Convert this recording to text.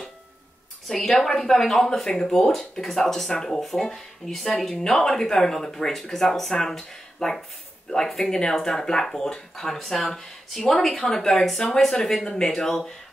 So you don't want to be bowing on the fingerboard because that'll just sound awful, and you certainly do not want to be bowing on the bridge because that will sound like fingernails down a blackboard kind of sound. So you want to be kind of bowing somewhere sort of in the middle.